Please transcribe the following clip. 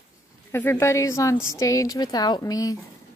Everybody's on stage without me.